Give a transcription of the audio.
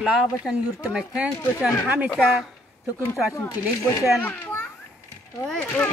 Bo'lsin, yurtimiz tinch bo'lsin, hamisha to'kin sochinchilik bo'lsin.